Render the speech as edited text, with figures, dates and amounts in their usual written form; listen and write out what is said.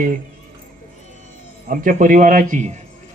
आमच्या परिवाराची.